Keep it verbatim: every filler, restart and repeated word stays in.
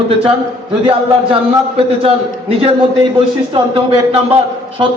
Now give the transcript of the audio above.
হতে চান, যদি আল্লাহর জান্নাত পেতে চান, নিজের মধ্যে এই বৈশিষ্ট্য আনতে হবে। এক নাম্বার, সত্য।